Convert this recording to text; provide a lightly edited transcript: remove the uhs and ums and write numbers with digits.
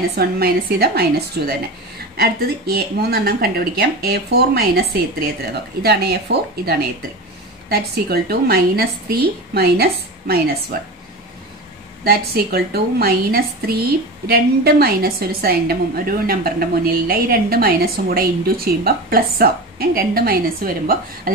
-1 minus ചെയ്താൽ -2 തന്നെ. അടുത്തത് എ മൂന്നെണ്ണം കണ്ടുപിടിക്കാം. A4 minus A3 എത്ര നോക്കാം. ഇതാണ് A4, ഇതാണ് A3. That's equal to -3 minus -1, that's equal to -3. രണ്ട് മൈനസ് ഒരു സൈനിന്റെ ഒരു നമ്പറിന്റെ മുന്നിലുള്ള ഈ രണ്ട് മൈനസും കൂടെ ഇൻറ്റു ചെയ്യുമ്പോൾ പ്ലസ് ആവും. രണ്ട് മൈനസ് വരുമ്പോൾ അത്.